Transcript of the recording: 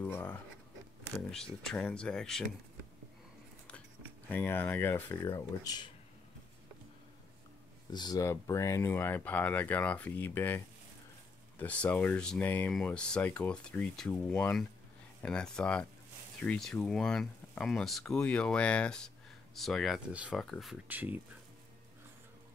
Finish the transaction. Hang on, I gotta figure out which. This is a brand new iPod I got off of eBay. The seller's name was Psycho321, and I thought, 321, I'm gonna school your ass. So I got this fucker for cheap.